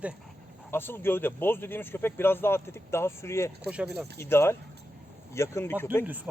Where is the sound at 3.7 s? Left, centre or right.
Centre.